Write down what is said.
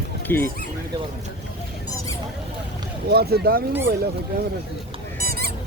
কি? ও আছে, দামি মোবাইল আছে, ক্যামেরা আছে।